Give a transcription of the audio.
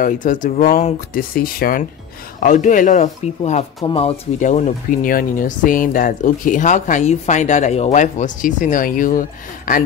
It was the wrong decision. Although a lot of people have come out with their own opinion, you know, saying that, okay, how can you find out that your wife was cheating on you and